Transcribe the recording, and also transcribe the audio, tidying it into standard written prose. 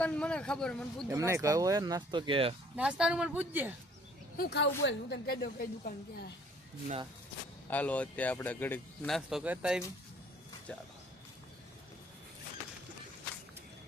મને ખબર, મને પૂછજે. એમને કયો હોય નાસ્તો કે? નાસ્તાનું મને પૂછજે, હું ખાવું બોલ, હું તને કહી દઉં કઈ દુકાન ક્યાં. ના, હાલો, અત્યારે આપણે ઘડીક નાસ્તો કરતા આવી. ચાલો.